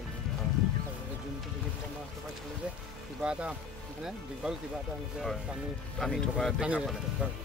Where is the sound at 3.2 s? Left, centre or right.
Centre.